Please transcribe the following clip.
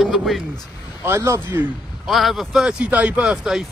In the wind. I love you. I have a 30-day birthday.